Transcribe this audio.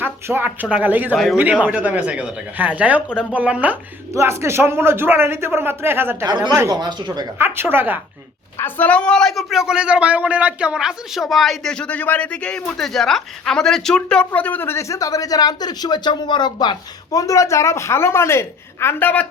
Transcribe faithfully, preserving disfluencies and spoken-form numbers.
সাতশো আটশো টাকা লেগে যাবে মিনিমাম। ভাই, ওইটা ওইটা দাম আছে এক হাজার টাকা। হ্যাঁ, যাই হোক, ওটা আমি বললাম না। তো আজকে সম্পূর্ণ জোড়াটা নিতে পারো মাত্র এক হাজার টাকা না ভাই? আরো দুশো কম, আটশো টাকা। আটশো টাকা। আসসালামু আলাইকুম প্রিয় কলেজের ভাই বোনেরা, কেমন আছেন সবাই? দেশ ও দেশের বাইরে থেকে এই মুহূর্তে যারা আমাদের এই ছোট্ট প্রতিবেদন দেখছেন তাদের যারা আন্তরিক শুভেচ্ছা মুবারকবাদ। বন্ধুরা, যারা ভালো মানের আন্ডা।